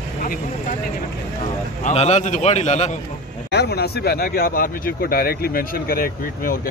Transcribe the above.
لالا زه غواړي لالا۔ यार मुनासिब है ना कि आप आर्मी चीफ को डायरेक्टली मेंशन करें एक ट्वीट में और।